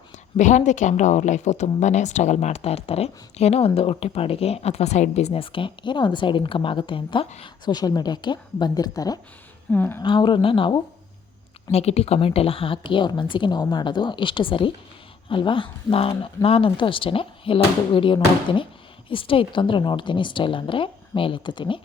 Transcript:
Behind the camera ಅವ್ರ life ತುಂಬಾ struggle ಮಾಡ್ತಾ ಇರ್ತಾರೆ. ಏನೋ ಒಂದು ಹೊಟ್ಟೆಪಾಡಿಗೆ ಅಥವಾ ಸೈಡ್ ಬಿಸ್ನೆಸ್ಗೆ ಏನೋ ಒಂದು ಸೈಡ್ ಇನ್ಕಮ್ ಆಗುತ್ತೆ ಅಂತ ಸೋಷಿಯಲ್ ಮೀಡ್ಯಾಕ್ಕೆ ಬಂದಿರ್ತಾರೆ. ಅವರನ್ನು ನಾವು ನೆಗೆಟಿವ್ ಕಮೆಂಟೆಲ್ಲ ಹಾಕಿ ಅವ್ರ ಮನಸ್ಸಿಗೆ ನೋವು ಮಾಡೋದು ಎಷ್ಟು ಸರಿ ಅಲ್ವಾ? ನಾನಂತೂ ಅಷ್ಟೇ, ಎಲ್ಲರದ್ದು ವೀಡಿಯೋ ನೋಡ್ತೀನಿ. ಇಷ್ಟ ಇತ್ತು ಅಂದರೆ ನೋಡ್ತೀನಿ, ಇಷ್ಟ ಇಲ್ಲ ಅಂದರೆ ಮೇಲೆತ್ತುತ್ತೀನಿ.